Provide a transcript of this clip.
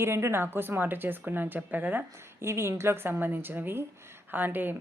ఈ రెండు నా కోసం ఆర్డర్ చేసుకున్నాను అని చెప్పా కదా, ఇవి ఇంట్లోకి సంబంధించినవి. అంటే.